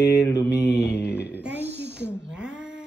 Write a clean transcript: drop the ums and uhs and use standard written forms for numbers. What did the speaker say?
Lumi. Thank you so much.